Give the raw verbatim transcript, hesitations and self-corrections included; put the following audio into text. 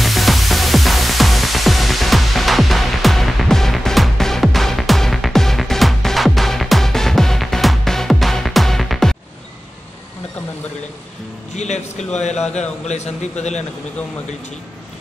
வணக்கம் நண்பர்களே, G life skill வாயிலாக உங்களை சந்திப்பதில் எனக்கு மிகவும் மகிழ்ச்சி.